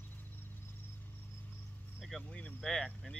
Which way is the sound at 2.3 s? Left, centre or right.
Left.